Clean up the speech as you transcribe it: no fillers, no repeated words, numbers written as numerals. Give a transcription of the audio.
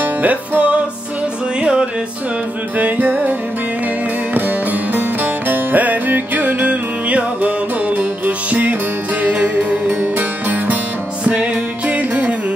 Vefasız yare söz değer mi? Her günüm yalan oldu şimdi. Sevgilim.